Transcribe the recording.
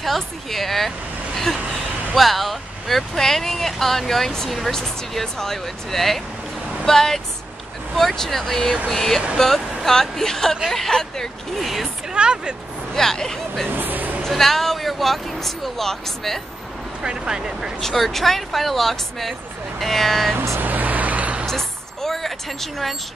Kelsey here. Well, we're planning on going to Universal Studios Hollywood today, but unfortunately we both thought the other had their keys. It happens. Yeah, it happens. So now we are walking to a locksmith. Trying to find it first. Or trying to find a locksmith and just, or a tension wrench.